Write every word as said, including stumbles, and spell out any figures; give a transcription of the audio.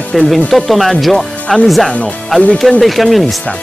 E il ventotto maggio a Misano, al Weekend del Camionista.